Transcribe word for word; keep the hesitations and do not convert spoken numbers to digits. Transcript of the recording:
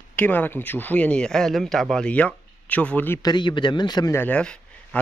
كيما راكم تشوفوا يعني عالم تاع باليه. تشوفوا les prix يبدا من ثمانية آلاف.